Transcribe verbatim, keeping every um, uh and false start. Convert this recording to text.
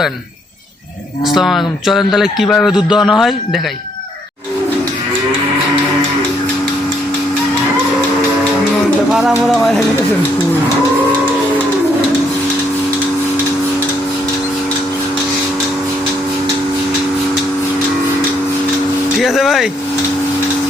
আসসালামু আলাইকুম। চলেন তাহলে কিভাবে দুধ দোয়ানো হয় দেখাই। ঠিক আছে ভাই।